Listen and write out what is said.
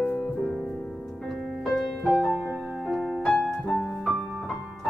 (no speech)